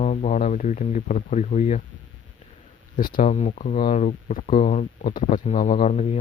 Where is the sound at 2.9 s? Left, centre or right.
Left.